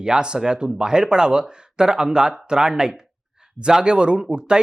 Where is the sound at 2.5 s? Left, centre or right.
Centre.